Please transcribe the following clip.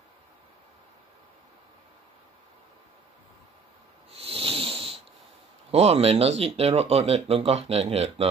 Huomenna sitten rokotettu kahteen kertaan.